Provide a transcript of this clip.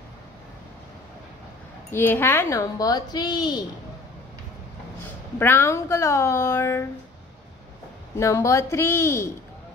ये है number 3, brown colour, number 3।